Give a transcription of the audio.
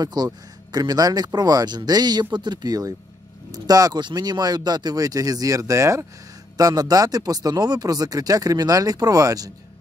Кримінальних проваджень, де я є потерпілий. Також мені мають дати витяги з ЄРДР та надати постанови про закриття кримінальних проваджень.